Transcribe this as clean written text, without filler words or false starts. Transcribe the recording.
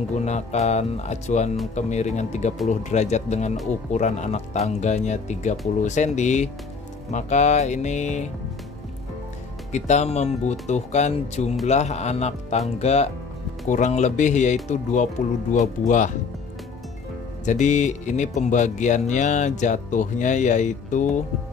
Menggunakan acuan kemiringan 30 derajat dengan ukuran anak tangganya 30 cm, maka ini kita membutuhkan jumlah anak tangga kurang lebih yaitu 22 buah. Jadi ini pembagiannya jatuhnya yaitu